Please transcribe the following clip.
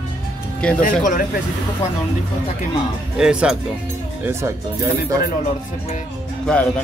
Que entonces, el color específico cuando un disco está quemado. Exacto, exacto. Ya también por el olor se puede. Claro.